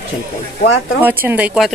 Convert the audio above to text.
84. 84.